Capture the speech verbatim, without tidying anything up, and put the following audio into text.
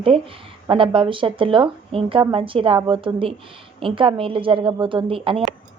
మన భవిష్యత్తులో ఇంకా మంచి రాబోతుంది, ఇంకా మేలు జరగబోతుంది అని.